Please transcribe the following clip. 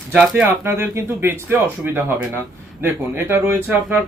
যাতে আপনাদের কিন্তু বেচতে অসুবিধা হবে না। দেখুন, এটা রয়েছে আপনার।